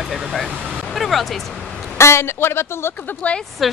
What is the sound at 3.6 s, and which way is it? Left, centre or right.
Speech, centre.